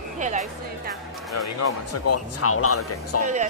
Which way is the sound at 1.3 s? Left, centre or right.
Left.